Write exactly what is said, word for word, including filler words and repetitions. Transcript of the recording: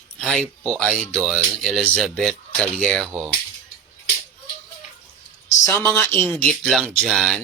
Hi po, Idol Elizabeth Callejo. Sa mga inggit lang dyan,